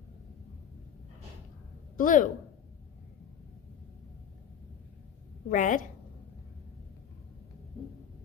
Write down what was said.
Blue, red.